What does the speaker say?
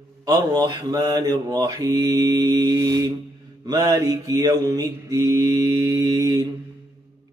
الرحمن الرحيم. مالك يوم الدين.